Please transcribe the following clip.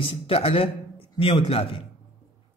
6 على 32.